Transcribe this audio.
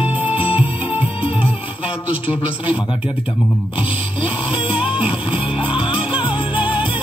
112.000. Maka dia tidak mengembang.